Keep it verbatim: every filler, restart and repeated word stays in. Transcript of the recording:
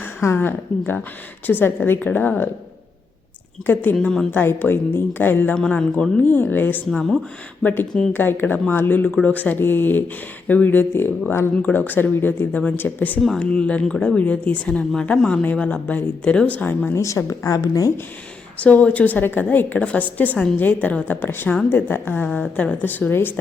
ఇంకా చూసారు కదా, ఇక్కడ ఇంకా తిన్నామంతా అయిపోయింది. ఇంకా వెళ్దామని అనుకుని లేస్తున్నాము. బట్ ఇంకా ఇక్కడ మా అల్లుళ్ళు కూడా ఒకసారి వీడియో తీ వాళ్ళని కూడా ఒకసారి వీడియో తీద్దామని చెప్పేసి మా అల్లుళ్ళని కూడా వీడియో తీసాను అనమాట. మా అన్నయ్య వాళ్ళ అబ్బాయిలు ఇద్దరు, సాయి మనీష్, అభి అభినయ్. సో చూసారు కదా, ఇక్కడ ఫస్ట్ సంజయ్, తర్వాత ప్రశాంత్, తర్వాత సురేష్.